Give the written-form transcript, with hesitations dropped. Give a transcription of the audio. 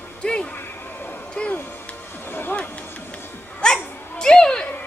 3, 2, 1. Let's do it!